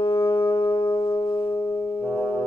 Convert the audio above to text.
(no speech)